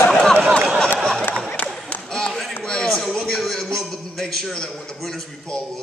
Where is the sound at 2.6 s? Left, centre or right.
Centre.